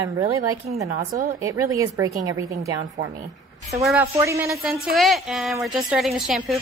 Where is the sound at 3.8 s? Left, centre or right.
Centre.